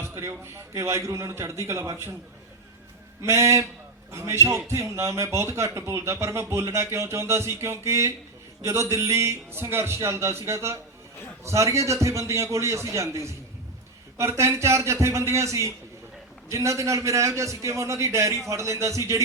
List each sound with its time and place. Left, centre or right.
0.0 s speech: right
3.2 s speech: right